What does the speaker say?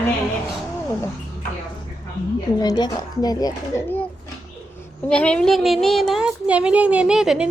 คุณยายเรียกแล้วคุณยายเรียกคุณยายเรียก คุณยายไม่เรียกเนเน่นะคุณยายไม่เรียกเนเน่แต่เน